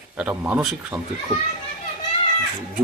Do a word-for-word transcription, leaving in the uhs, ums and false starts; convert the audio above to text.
একটা মানসিক শান্তির খুব।